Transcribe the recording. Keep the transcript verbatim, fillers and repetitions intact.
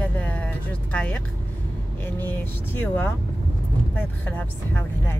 جوج دقائق، يعني شتيوه الله يدخلها بالصحة والهنا.